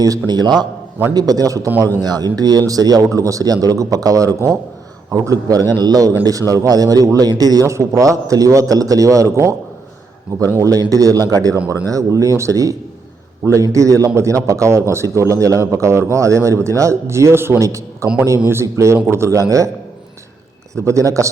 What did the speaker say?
Use பண்ணிக்கலாம். வண்டி பார்த்தீங்கன்னா சுத்தமாக இருக்குங்க. இன்டீரியரும் சரி, அவுட்லுக்கும் சரி, அந்தளவுக்கு பக்காவாக இருக்கும். அவுட்லுக் பாருங்கள், நல்ல ஒரு கண்டிஷனில் இருக்கும். அதே மாதிரி உள்ள இன்டீரியரும் சூப்பராக தெளிவாக தெளிவாக இருக்கும். இங்கே பாருங்கள், உள்ள இன்டீரியர்லாம் காட்டிடுறோம் பாருங்கள். உள்ளேயும் சரி, உள்ள இன்டீரியர்லாம் பார்த்தீங்கன்னா பக்காவாக இருக்கும். சீட் கவர்லேருந்து எல்லாமே பக்காவாக இருக்கும். அதே மாதிரி பார்த்தீங்கன்னா ஜியோ sonic company music பிளேயரும் கொடுத்துருக்காங்க. இது பார்த்தீங்கன்னா.